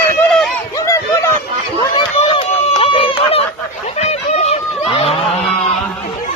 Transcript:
Mulut, mulut, mulut, mulut, mulut, mulut.